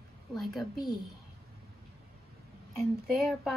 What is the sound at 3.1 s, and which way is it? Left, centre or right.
Speech, centre.